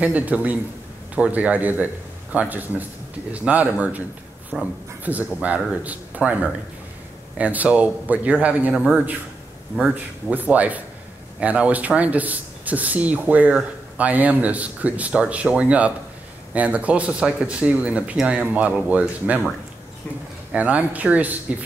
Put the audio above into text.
Tended to lean towards the idea that consciousness is not emergent from physical matter, it's primary. And so, but you're having it merge with life, and I was trying to see where I amness could start showing up, and the closest I could see in the PIM model was memory. And I'm curious if